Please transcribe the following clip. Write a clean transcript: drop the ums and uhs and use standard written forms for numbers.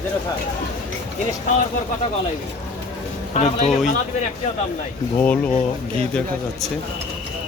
জিনিস খাওয়ার পর কথা গলাইবে। এখানে দই, দিবেন, একটাও দাম নাই। ঘোল ও ঘি দেখা যাচ্ছে।